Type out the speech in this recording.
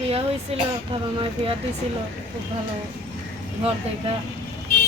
বিয়া হয়েছিল, বাবা মা বিয়া দিছিল, খুব ভালো ঘর দেখা।